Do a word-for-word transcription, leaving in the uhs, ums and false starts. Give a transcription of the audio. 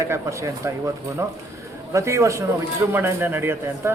ಪರಿಚಯ ಅಂತ ಇವತ್ತಿಗೂ ಪ್ರತಿ ವರ್ಷವೂ ವಿಜೃಂಭಣೆಯಿಂದ ನಡೆಯುತ್ತೆ ಅಂತ.